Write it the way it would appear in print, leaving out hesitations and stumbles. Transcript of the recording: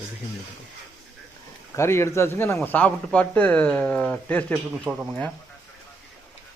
கறி எடுத்தாச்சுங்க. நாங்கள் சாப்பிட்டு பார்த்து டேஸ்ட் எப்படின்னு சொல்கிறோமுங்க.